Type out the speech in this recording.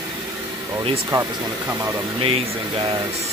Oh, these carpets gonna come out amazing, guys.